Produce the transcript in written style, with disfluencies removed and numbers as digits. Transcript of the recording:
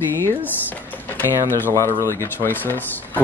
And there's a lot of really good choices.